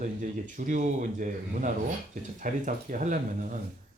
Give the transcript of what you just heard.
이제 이게 주류 이제 문화로 이제 자리 잡게 하려면은.